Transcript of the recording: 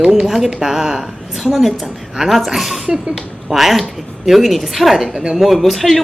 공부하겠다 선언했잖아요. 안 하잖아. 와야 돼. 여기는 이제 살아야 되니까 내가 뭘 살려고.